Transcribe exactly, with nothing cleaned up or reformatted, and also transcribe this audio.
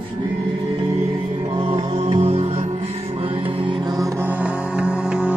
श्रीमहालक्ष्म्यै नमः।